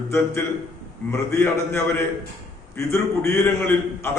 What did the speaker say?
യുദ്ധത്തിൽ മൃതിയടഞ്ഞവരെ പിതൃകുടീരങ്ങളിൽ.